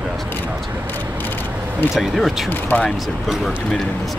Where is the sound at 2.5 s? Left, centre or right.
Left.